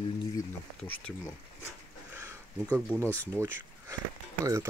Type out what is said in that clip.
Ее не видно, потому что темно. Ну, как бы у нас ночь. Ну, я